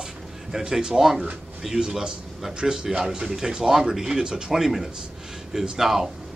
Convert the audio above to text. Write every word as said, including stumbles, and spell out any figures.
And it takes longer. It uses less electricity, obviously, but it takes longer to heat it, so twenty minutes is now.